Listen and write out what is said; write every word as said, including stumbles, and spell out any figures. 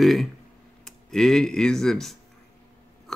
E is.